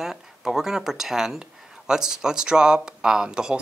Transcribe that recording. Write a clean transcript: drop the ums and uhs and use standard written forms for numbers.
But we're going to pretend, let's draw up the whole